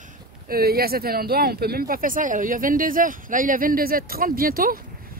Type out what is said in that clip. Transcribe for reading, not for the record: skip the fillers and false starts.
Il y a certains endroits, on peut même pas faire ça. Il y a 22h. Là, il est 22h30 bientôt.